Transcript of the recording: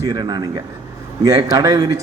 நான் இங்கே கடை விரிச்சு.